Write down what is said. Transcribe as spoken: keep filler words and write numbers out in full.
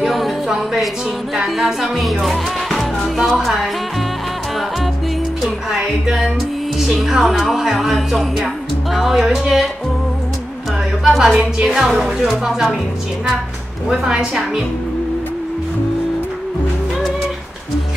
用的装备清单，那上面有呃包含呃品牌跟型号，然后还有它的重量，然后有一些呃有办法连接到的，我就有放上连接，那我会放在下面。